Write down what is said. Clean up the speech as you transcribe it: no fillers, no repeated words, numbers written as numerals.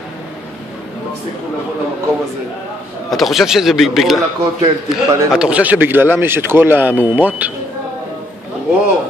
תפסיקו לבוא למקום הזה. אתה חושב שזה בגלל תבואו לכותל, תתפללו. אתה חושב שבגללם יש את כל המהומות? רוב.